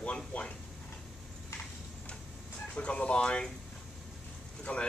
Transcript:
One point. Click on the line, click on the